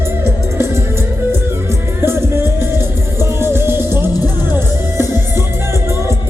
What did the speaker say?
ด้านนี้เบาเอกของแท้ ส่วนด้านโน้น